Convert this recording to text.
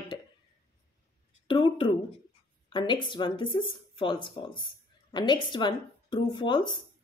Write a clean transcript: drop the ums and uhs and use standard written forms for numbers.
True, true, and next one, this is false, false, and next one true, false.